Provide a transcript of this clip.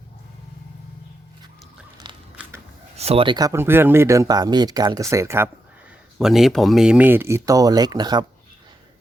สวัสดีครับเพื่อนๆมีดเดินป่ามีดการเกษตรครับ วันนี้ผมมีมีดอีโต้เล็กนะครับ